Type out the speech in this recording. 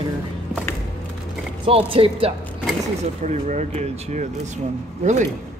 It's all taped up. This is a pretty rare gauge here, this one. Really?